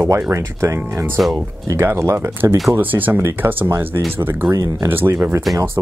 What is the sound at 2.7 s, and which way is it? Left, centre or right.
Speech, right.